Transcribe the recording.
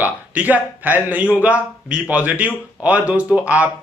ठीक है, फेल नहीं होगा, बी पॉजिटिव। और दोस्तों आप